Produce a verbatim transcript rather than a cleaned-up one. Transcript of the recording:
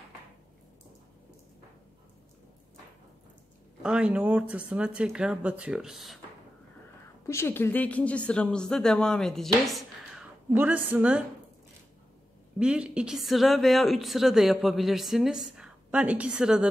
Aynı ortasına tekrar batıyoruz. Bu şekilde ikinci sıramızda devam edeceğiz. Burasını bir, iki sıra veya üç sıra da yapabilirsiniz. Ben iki sırada